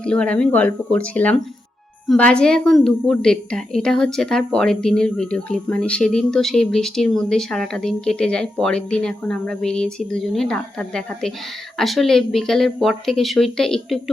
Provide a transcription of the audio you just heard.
আর আমি গল্প করছিলাম। বাজে এখন দুপুর 1:30। এটা হচ্ছে তার পরের দিনের ভিডিও ক্লিপ। মানে সেদিন তো সেই বৃষ্টির মধ্যে সারাটা দিন কেটে যায়। পরের দিন এখন আমরা বেরিয়েছি দুজনে ডাক্তার দেখাতে। আসলে বিকালের পর থেকে শরীরটা একটু একটু।